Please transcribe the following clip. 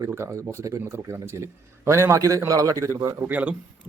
ചെയ്ത് കൊടുക്കുക. Box type വരുന്നതൊക്കെ റൂട്ട് ചെയ്താണ് ചെയ്യൽ. അപ്പോൾ അതിനെ മാർക്ക് ചെയ്ത് നമ്മൾ അളവ് കാട്ടി വെച്ചിട്ട് റൂട്ട് ചെയ്യാനും.